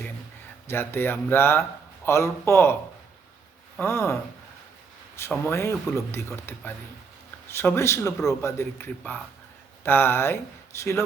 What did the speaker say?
যাতে আমরা অল্প সময়ে উপলব্ধি করতে পারি। সবই শ্রীল প্রভুপাদের কৃপা। তাই শ্রীল